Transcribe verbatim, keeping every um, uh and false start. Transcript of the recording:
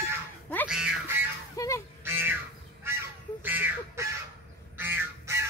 Đấy. Đây.